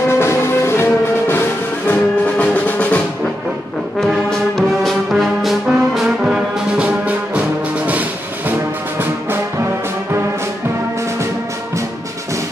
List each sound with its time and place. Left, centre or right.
0.1 s music: left
1.9 s music: left
4.0 s brass instrument: centre
6.8 s music: right